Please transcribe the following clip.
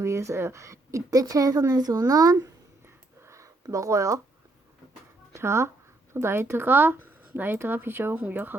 위해서요. 이때 최선의 수는 먹어요. 자, 나이트가 비숍을 공격하고.